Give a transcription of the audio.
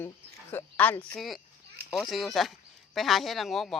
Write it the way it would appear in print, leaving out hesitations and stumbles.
คืออันซื้อ โอ้ ซื้อซะ ไปหาเห็ดละโงกบ่